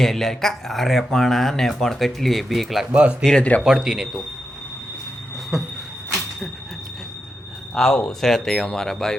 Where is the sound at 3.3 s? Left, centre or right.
Left.